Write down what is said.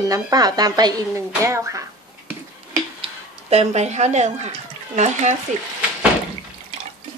น้ำเปล่าตามไปอีก1แก้วค่ะ เติมไปเท่าเดิมค่ะ150